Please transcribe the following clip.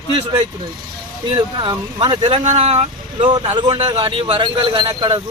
తీసుడవుతున్నది. ఇది మన తెలంగాణలో నల్గొండ కానీ వరంగల్ కానీ అక్కడ.